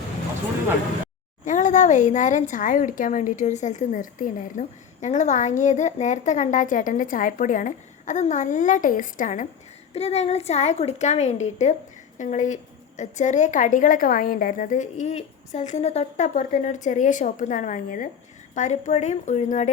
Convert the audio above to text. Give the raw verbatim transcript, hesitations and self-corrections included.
ഞങ്ങളിതാ വൈകുന്നേരം ചായ കുടിക്കാൻ വേണ്ടിയിട്ട് ഒരു സ്ഥലത്ത് നിർത്തിയിട്ടുണ്ടായിരുന്നു. ഞങ്ങൾ വാങ്ങിയത് നേരത്തെ കണ്ട ആ ചേട്ടന്റെ ചായപ്പൊടിയാണ്. അത് നല്ല ടേസ്റ്റാണ്. പിന്നെ ഞങ്ങൾ ചായ കുടിക്കാൻ വേണ്ടിയിട്ട് ഞങ്ങൾ ഈ ചെറിയ കടികളൊക്കെ വാങ്ങിയിട്ടുണ്ടായിരുന്നു. അത് ഈ സ്ഥലത്തിന്റെ തൊട്ടപ്പുറത്ത് തന്നെ ഒരു ചെറിയ ഷോപ്പിൽ നിന്നാണ് വാങ്ങിയത്. പരിപ്പുവടയും ഉഴുന്നുവടയും.